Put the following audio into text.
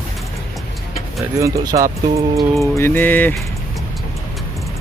Jadi untuk Sabtu ini.